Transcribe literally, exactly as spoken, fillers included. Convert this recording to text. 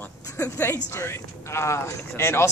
Thanks, Jake. Uh, and also.